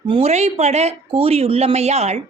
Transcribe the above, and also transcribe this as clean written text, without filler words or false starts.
முறைபட கூறியுள்ளமையால்.